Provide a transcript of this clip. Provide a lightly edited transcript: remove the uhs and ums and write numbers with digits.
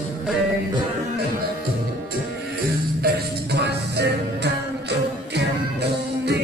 Después de tanto tiempo.